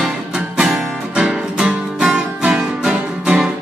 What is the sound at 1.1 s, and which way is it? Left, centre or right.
Music, centre.